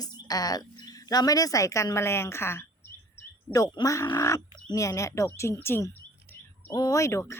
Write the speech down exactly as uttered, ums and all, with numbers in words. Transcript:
อ่าเราไม่ได้ใส่กันแมลงค่ะ ดกมาก เนี่ยเนี่ยดกจริง ๆ โอ้ยดก